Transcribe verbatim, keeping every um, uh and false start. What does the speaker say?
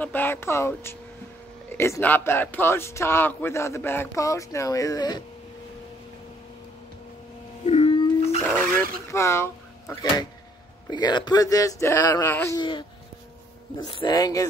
The back porch. It's not back porch talk without the back porch now, is it? So, Ripple. Okay, we gotta put this down right here. The thing is.